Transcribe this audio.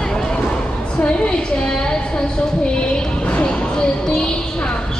陈玉杰、陈淑萍，请至第一场。